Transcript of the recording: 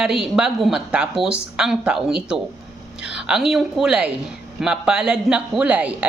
Bago matapos ang taong ito. Ang iyong kulay, mapalad na kulay.